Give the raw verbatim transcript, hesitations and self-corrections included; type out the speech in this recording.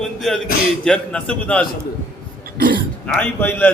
வந்து அதுக்கு ஜர் நசபு தான். அது நாய் பாயில.